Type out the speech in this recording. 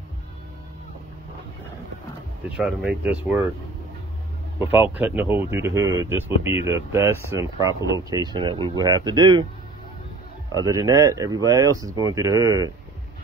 To try to make this work without cutting a hole through the hood, this would be the best and proper location that we would have to do. Other than that, everybody else is going through the hood.